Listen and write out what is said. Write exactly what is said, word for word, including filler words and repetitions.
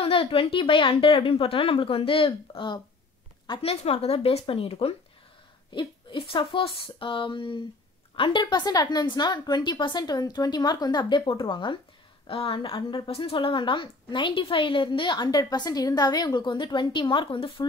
வந்து அது twenty by hundred அப்படின்னு போட்டோம்னா நம்மளுக்கு வந்து அட்டண்டன்ஸ் மார்க்கை தான் base பண்ணியிருக்கும். If if suppose hundred percent அட்டண்டன்ஸ்னால் twenty percent வந்து டுவெண்ட்டி மார்க் வந்து அப்படியே போட்டுருவாங்க. ஹண்ட்ரட் பர்சன்ட் சொல்ல வேண்டாம், நைன்ட்டி ஃபைவ்லேருந்து ஹண்ட்ரட் பர்சன்ட் இருந்தாவே உங்களுக்கு வந்து டுவெண்ட்டி மார்க் வந்து ஃபுல்.